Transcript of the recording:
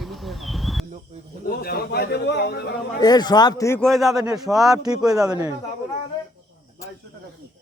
এ সব ঠিক হয়ে যাবে না, সব ঠিক হয়ে যাবে না।